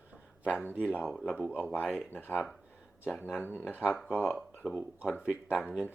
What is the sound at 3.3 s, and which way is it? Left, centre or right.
Speech, left.